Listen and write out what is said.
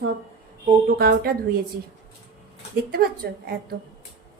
সব কৌটো কাউটা ধুয়েছি, দেখতে পাচ্ছ এত।